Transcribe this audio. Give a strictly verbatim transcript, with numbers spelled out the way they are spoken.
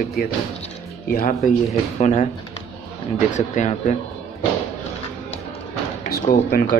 दिया था। यहाँ पे ये हेडफोन है, देख सकते हैं यहाँ पे। इसको ओपन कर।